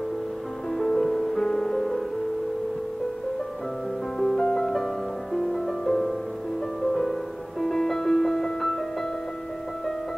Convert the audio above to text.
(no speech)